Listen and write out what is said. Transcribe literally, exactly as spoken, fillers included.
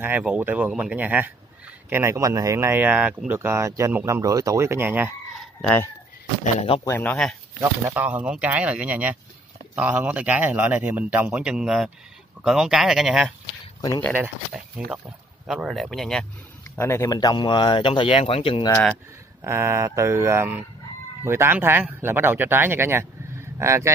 Hai vụ tại vườn của mình cả nhà ha. Cây này của mình hiện nay cũng được trên một năm rưỡi tuổi cả nhà nha. Đây, đây là gốc của em nó ha. Gốc thì nó to hơn ngón cái rồi cả nhà nha. To hơn ngón tay cái này. Loại này thì mình trồng khoảng chừng cỡ ngón cái rồi cả nhà ha. Có những cây đây nè, đây, những gốc này, gốc rất là đẹp cả nhà nha. Ở này thì mình trồng trong thời gian khoảng chừng à, từ mười tám tháng là bắt đầu cho trái nha cả nhà. À, cây.